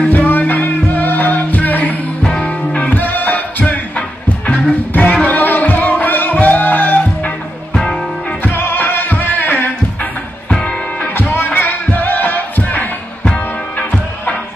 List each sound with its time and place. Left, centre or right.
0.1 s music: left
2.2 s music: centre
2.8 s music: left
7.7 s music: centre
8.4 s music: left
10.5 s music: left
11.1 s music: left